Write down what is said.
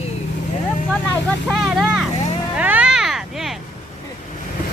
อย่าลืมกดไลค์กดแชร์เด้อ เออ นี่